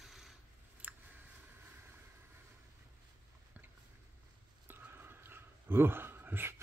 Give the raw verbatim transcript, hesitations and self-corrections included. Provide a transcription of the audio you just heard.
Ooh, there's